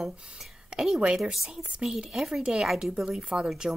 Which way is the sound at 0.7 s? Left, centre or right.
Right.